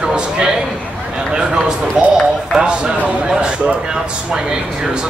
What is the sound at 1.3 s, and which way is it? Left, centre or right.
Speech, right.